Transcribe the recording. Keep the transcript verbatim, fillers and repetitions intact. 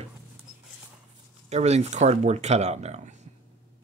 Everything's cardboard cutout now.